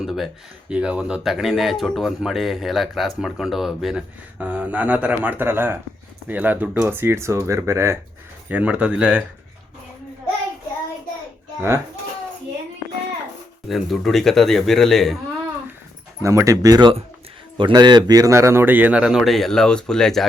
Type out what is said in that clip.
ಈಗ ಒಂದು ತಗಣಿನೇ ಚೊಟ್ಟು ಅಂತ ಮಾಡಿ ಎಲ್ಲ ಕ್ರಾಸ್ ಮಾಡ್ಕೊಂಡು ಬೇನೆ ನಾನಾ ಥರ ಮಾಡ್ತಾರಲ್ಲ, ಎಲ್ಲ ದುಡ್ಡು ಸೀಡ್ಸು ಬೇರೆ ಬೇರೆ. ಏನು ಮಾಡ್ತದಿಲ್ಲ? ಹಾಂ, ಏನು ದುಡ್ಡು ಹುಡಿಕತ್ತದ ಬೀರಲ್ಲಿ? ನಮ್ಮಟ್ಟಿ ಬೀರು ಒಟ್ಟಿನಲ್ಲಿ ಬೀರ್ನಾರ ನೋಡಿ, ಏನಾರ ನೋಡಿ, ಎಲ್ಲ ಹೌಸ್ಫುಲ್ಲೇ ಜಾಗ.